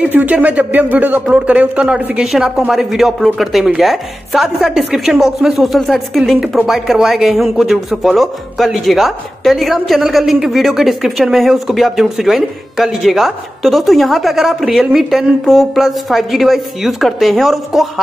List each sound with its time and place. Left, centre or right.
0.0 s speech: right
1.3 s speech: right
2.2 s a man's voice: centre